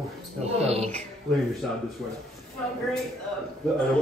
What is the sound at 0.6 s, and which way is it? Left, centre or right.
Speech, right.